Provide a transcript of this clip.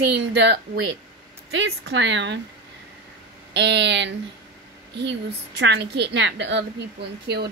Teamed up with Fizzclown, and he was trying to kidnap the other people and kill